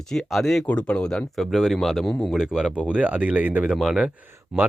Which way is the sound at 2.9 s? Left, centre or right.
Right.